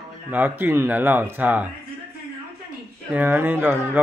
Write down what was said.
无要紧啦，哪有差？听按呢拢。